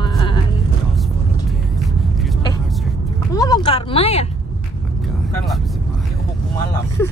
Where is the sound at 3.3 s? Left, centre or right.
Centre.